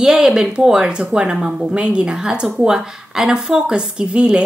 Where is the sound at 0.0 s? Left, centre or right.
Centre.